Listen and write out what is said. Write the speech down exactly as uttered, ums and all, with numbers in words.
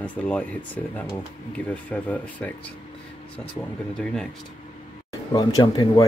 As the light hits it, that will give a feather effect. So that's what I'm gonna do next. Right, I'm jumping way